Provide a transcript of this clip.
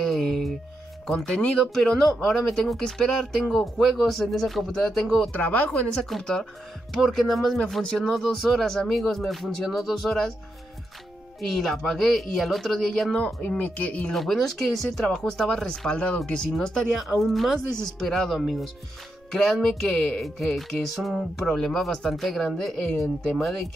Contenido, pero no, ahora me tengo que esperar. Tengo juegos en esa computadora, tengo trabajo en esa computadora, porque nada más me funcionó 2 horas, amigos, me funcionó 2 horas y la apagué y al otro día ya no, y lo bueno es que ese trabajo estaba respaldado, que si no estaría aún más desesperado, amigos. Créanme que es un problema bastante grande en tema de